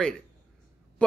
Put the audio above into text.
But